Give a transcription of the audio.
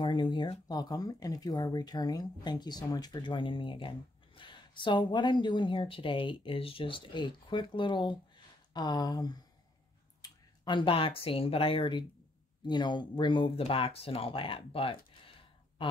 Are new here, welcome, and if you are returning, thank you so much for joining me again. So what I'm doing here today is just a quick little unboxing, but I already, you know, removed the box and all that, but